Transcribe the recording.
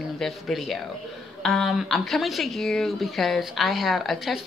This video. I'm coming to you because I have a testimony.